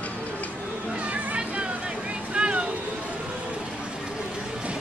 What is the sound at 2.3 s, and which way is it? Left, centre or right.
Vehicle, right.